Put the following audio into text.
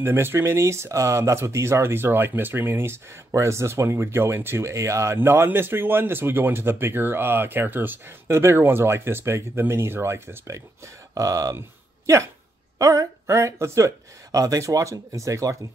The mystery minis, that's what these are. These are like mystery minis, whereas this one would go into a non-mystery one. This would go into the bigger characters. The bigger ones are like this big. The minis are like this big. Yeah. All right. All right. Let's do it. Thanks for watching and stay collecting.